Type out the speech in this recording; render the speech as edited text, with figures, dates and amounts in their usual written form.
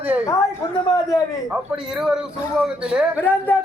தாய் குந்தமாதேவி. அப்படி இருவரும் சுபோகத்திலே பிறந்த.